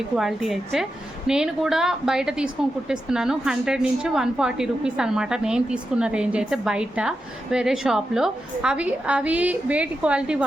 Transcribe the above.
Quality అయితే. నేను కూడా బయట తీసుకొని కుట్టిస్తున్నాను. 100 నుంచి 140 రూపీస్ అనమాట నేను తీసుకున్న రేంజ్ అయితే బయట వేరే షాప్లో. అవి వేటి క్వాలిటీ.